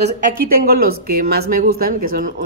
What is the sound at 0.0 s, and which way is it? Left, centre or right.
Speech, right.